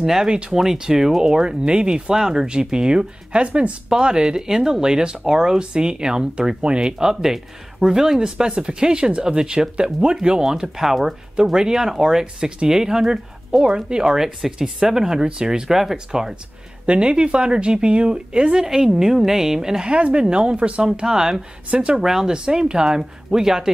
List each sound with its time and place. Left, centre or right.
0.0 s speech: centre
0.3 s speech: right
0.6 s speech: centre
2.1 s speech: centre; by 3.7 s right
3.9 s speech: centre
16.8 s speech: right
19.9 s speech: right
21.6 s speech: right
22.0 s speech: centre